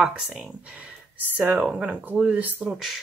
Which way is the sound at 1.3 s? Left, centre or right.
Right.